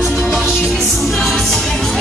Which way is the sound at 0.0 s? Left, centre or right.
Centre.